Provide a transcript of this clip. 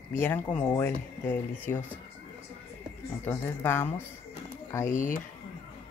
Vieran cómo huele de delicioso. Entonces vamos a ir.